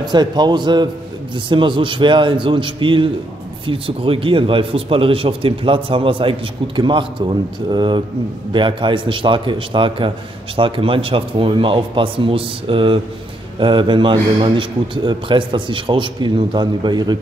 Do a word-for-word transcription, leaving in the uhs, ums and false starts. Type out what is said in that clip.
Halbzeitpause, das ist immer so schwer, in so einem Spiel viel zu korrigieren, weil fußballerisch auf dem Platz haben wir es eigentlich gut gemacht und äh, B A K ist eine starke, starke, starke Mannschaft, wo man immer aufpassen muss, äh, äh, wenn man, wenn man nicht gut äh, presst, dass sie sich rausspielen und dann über ihre